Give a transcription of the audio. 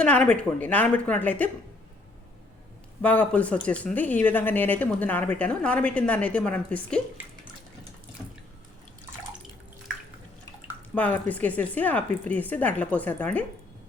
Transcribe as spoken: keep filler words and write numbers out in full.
నానబెట్టుకోండి. నానబెట్టుకున్నట్లయితే బాగా పులుసు వచ్చేస్తుంది. ఈ విధంగా నేనైతే ముందు నానబెట్టాను. నానబెట్టిన దాన్ని అయితే మనం పిసికి బాగా పిసికేసేసి ఆ పిప్పి తీసి దాంట్లో పోసేద్దామండి.